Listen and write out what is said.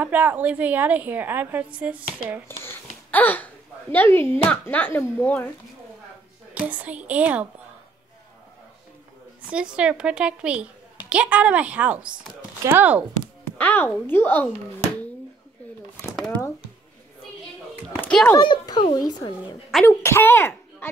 I'm not leaving out of here. I'm her sister. Ugh. No, you're not. Not no more. Yes, I am. Sister, protect me. Get out of my house. Go. Ow, you owe mean little girl. Go. I'm calling the police on you. I don't care.